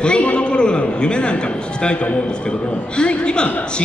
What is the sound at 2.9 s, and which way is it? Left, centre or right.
Speech, left.